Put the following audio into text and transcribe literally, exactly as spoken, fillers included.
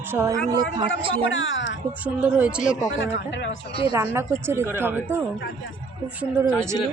সবাই মিলে খাচ্ছিলাম। খুব সুন্দর হয়েছিল পকোড়াটা। কে রান্না করছে দেখতে হবে তো, খুব সুন্দর হয়েছিল।